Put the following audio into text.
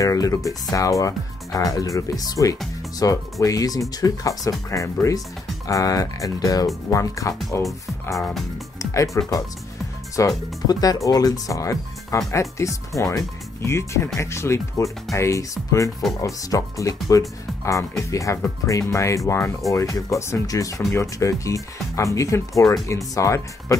A little bit sour, a little bit sweet. So we're using 2 cups of cranberries and 1 cup of apricots. So put that all inside. At this point, you can actually put a spoonful of stock liquid if you have a pre-made one, or if you've got some juice from your turkey, you can pour it inside. But